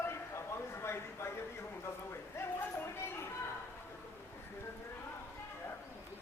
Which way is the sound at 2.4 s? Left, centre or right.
Left.